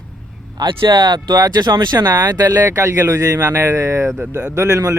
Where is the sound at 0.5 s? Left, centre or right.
Right.